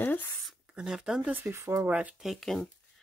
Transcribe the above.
This, and I've done this before where I've taken